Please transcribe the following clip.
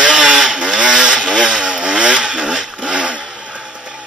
(no speech)